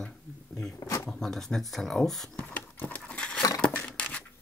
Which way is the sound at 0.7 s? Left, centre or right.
Left.